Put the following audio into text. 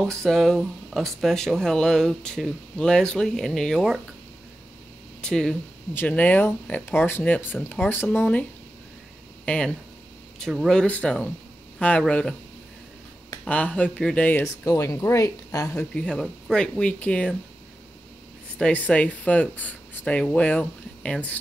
Also, a special hello to Leslie in New York, to Janelle at Parsnips and Parsimony, and to Rhoda Stone. Hi, Rhoda. I hope your day is going great. I hope you have a great weekend. Stay safe, folks. Stay well and